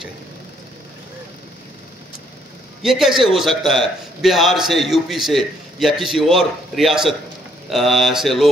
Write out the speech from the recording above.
चाहिए। ये कैसे हो सकता है बिहार से, यूपी से या किसी और रियासत से लोग।